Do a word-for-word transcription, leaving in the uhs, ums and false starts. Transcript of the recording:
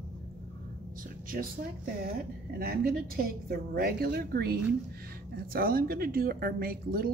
So just like that, and I'm gonna take the regular green. That's all I'm gonna do are make little